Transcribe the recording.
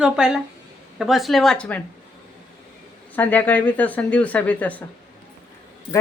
झोपायला. हे बसले वॉचमॅन. संध्याकाळी बी तसं आणि दिवसा बी तसं.